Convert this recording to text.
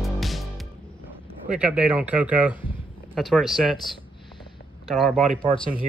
Quick update on Coco. That's where it sits. Got all our body parts in here.